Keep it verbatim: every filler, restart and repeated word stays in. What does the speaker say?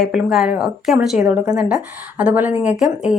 ടൈപ്പിലും കാര്യം ഒക്കെ നമ്മൾ ചെയ്ത് കൊടുക്കുന്നുണ്ട്. അതുപോലെ നിങ്ങൾക്ക് ഈ.